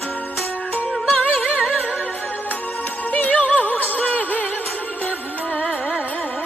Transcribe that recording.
나의 욕심 때문에.